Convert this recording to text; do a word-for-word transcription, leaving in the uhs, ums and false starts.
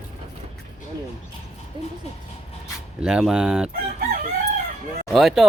Ano yan? Salamat. Oh, ito.